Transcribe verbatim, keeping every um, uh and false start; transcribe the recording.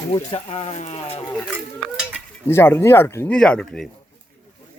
ഇനി ചാടും, ഇനി ചാടിട്ട്, ഇനി ചാടിട്ട്.